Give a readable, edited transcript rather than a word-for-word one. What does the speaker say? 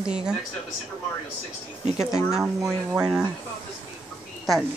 Bendiga y que tengan muy buena tarde.